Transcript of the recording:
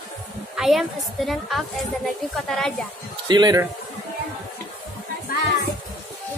I am a student of SD Negeri Kotaraja. See you later. Bye.